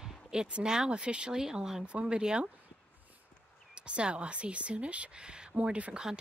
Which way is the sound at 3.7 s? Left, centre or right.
Centre.